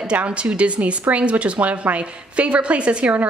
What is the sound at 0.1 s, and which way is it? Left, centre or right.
Speech, right.